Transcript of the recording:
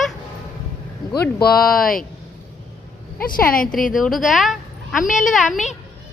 Good ಬಾಯ್. ಎಷ್ಟು ಶಾಣೆ ಐತ್ರಿ ಇದು ಹುಡುಗ. ಅಮ್ಮಿ ಎಲ್ಲಿದ ಅಮ್ಮಿ?